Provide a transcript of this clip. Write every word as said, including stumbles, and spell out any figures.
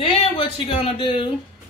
Then what you're gonna do